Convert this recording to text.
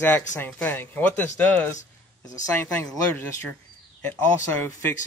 Exact same thing. And what this does is the same thing as the load resistor. It also fixes